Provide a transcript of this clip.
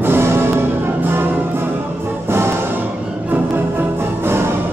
(no speech)